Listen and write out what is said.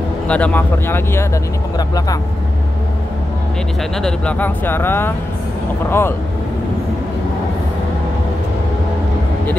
Nggak ada mufflernya lagi ya, dan ini penggerak belakang. Ini desainnya dari belakang secara overall. Jadi